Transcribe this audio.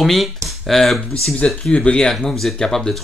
Si vous êtes plus brillant que moi, vous êtes capable de trouver.